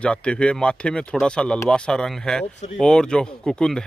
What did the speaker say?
जाते हुए माथे में थोड़ा सा ललवासा रंग है और जो कुकुंद।